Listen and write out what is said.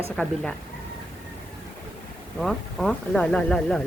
Sa kabila. Oh, ala, ala, ala, ala.